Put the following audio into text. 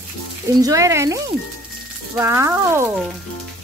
Enjoy Raini. Wow.